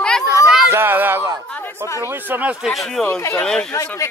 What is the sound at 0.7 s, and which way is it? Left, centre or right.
Speech, right.